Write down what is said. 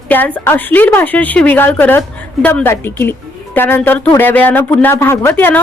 त्यांस अश्लील भाषेत शिवीगाळ करत दमदाटी केली. त्यानंतर थोड्या वेळानं पुन्हा भागवत यानं.